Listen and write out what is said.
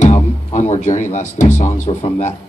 Album, Onward Journey. Last three songs were from that.